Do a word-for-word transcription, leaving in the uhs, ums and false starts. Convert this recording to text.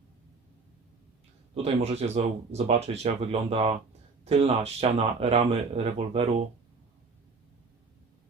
Tutaj możecie zobaczyć, jak wygląda tylna ściana ramy rewolweru.